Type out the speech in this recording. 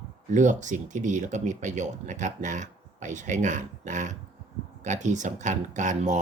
เลือกสิ่งที่ดีแล้วก็มีประโยชน์นะครับนะไปใช้งานนะ ก็ที่สำคัญการมอง